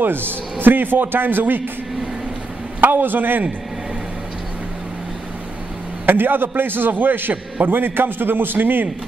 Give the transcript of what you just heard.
Hours, 3-4 times a week, hours on end, and the other places of worship. But when it comes to the Muslimeen,